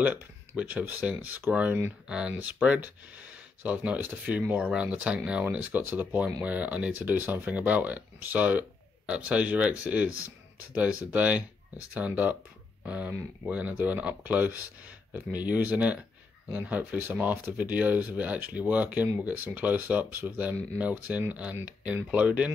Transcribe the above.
Which have since grown and spread. So I've noticed a few more around the tank now, and it's got to the point where I need to do something about it. So Aiptasia X it is. Today's the day. It's turned up. We're going to do an up close of me using it, and then hopefully some after videos of it actually working. We'll get some close-ups of them melting and imploding.